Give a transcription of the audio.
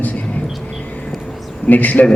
Next level.